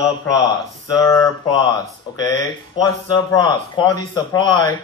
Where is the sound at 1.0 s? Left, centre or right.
Centre.